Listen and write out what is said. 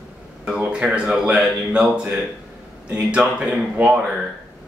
The little characters of lead, you melt it, and you dump it in water.